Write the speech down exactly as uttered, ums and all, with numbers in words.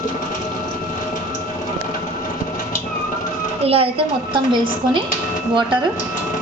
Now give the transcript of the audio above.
ఇలా అయితే మొత్తం వేసుకొని వాటర్.